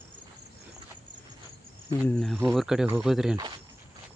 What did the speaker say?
ಇನ್ನು ಊರ ಕಡೆ ಹೋಗೋದ್ರೇನು.